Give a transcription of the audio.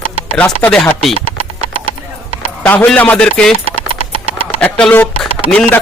রাস্তা দিয়ে হাঁটি, তাহলে আমাদেরকে একটা লোক নিন্দা।